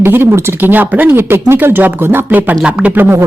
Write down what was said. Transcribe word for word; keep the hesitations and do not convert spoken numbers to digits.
Degree முடிச்சிருக்கீங்க அப்படின்னா நீங்க டெக்னிக்கல் ஜாப்க்கு வந்து அப்ளை பண்ணலாம் டிப்ளமோ.